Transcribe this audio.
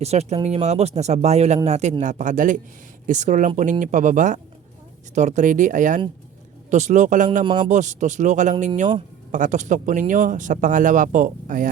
I-search lang ninyo mga boss, nasa bio lang natin, napakadali. I-scroll lang po ninyo pababa. Store 3D, ayan. Tuslo ka lang na mga boss, tuslo ka lang ninyo. Pakatuslok po ninyo sa pangalawa po. Ayan.